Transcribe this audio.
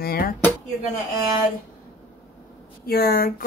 There. You're going to add your